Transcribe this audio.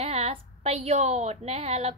นะคะประโยชน์นะคะแล้ว